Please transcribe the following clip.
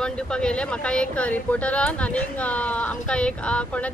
दिवपाक येयले. म्हाका एक रिपोर्टरान आनीक आमकां एक कोणा.